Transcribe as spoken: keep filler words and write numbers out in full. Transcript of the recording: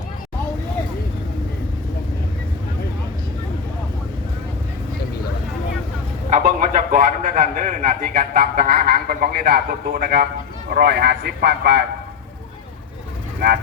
จะมีแล้ววะ เอาเบิ้งหัวจับก่อนน้ำท่านเด้อหน้าที่การตามทหาหางเป็นของเรดาร์ตุตูนะครับร้อยห้าสิบผ่านไป หน้า